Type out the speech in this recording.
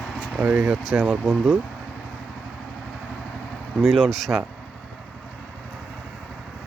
আর এই হচ্ছে আমার বন্ধু মিলন শাহ।